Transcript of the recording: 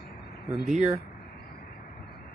Een dier.